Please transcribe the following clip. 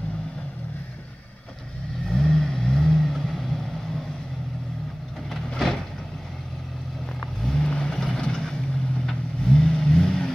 (no speech)